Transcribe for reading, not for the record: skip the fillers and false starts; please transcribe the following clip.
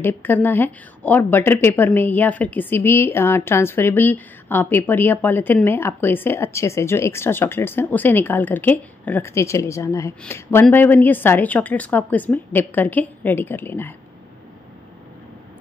Dip करना है और बटर पेपर में या फिर किसी भी ट्रांसफरेबल पेपर या पॉलीथिन में आपको इसे अच्छे से जो एक्स्ट्रा चॉकलेट्स हैं उसे निकाल करके रखते चले जाना है। One by one ये सारे चॉकलेट्स को आपको इसमें डिप करके रेडी कर लेना है।